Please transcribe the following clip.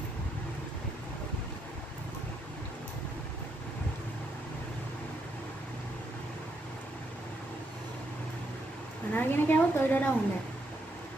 අනාගෙන කෑවොත් ඔයිට වඩා හොඳයි.